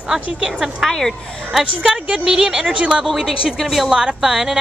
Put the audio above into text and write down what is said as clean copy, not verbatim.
Oh, she's getting some tired. She's got a good medium energy level. We think she's going to be a lot of fun. And